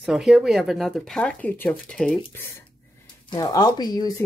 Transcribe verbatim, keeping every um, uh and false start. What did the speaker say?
So here we have another package of tapes. Now I'll be using